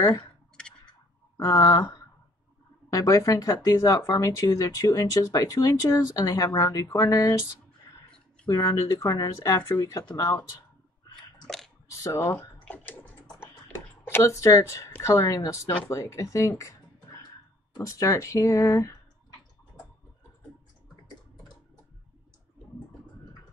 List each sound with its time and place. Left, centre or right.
0.2 s clicking: centre
1.4 s speech: left
8.6 s speech: left
11.4 s a sound: centre
11.9 s speech: left
12.6 s typing: left
14.0 s speech: left